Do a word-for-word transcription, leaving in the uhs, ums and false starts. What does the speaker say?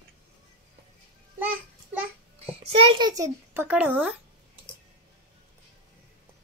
सोहेल चाची पकड़ो।